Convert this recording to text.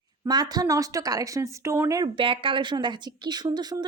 মাথা নষ্ট কালেকশন, স্টোনের ব্যাগ কালেকশন দেখাচ্ছি। কি সুন্দর সুন্দর।